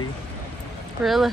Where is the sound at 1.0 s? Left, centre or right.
Centre.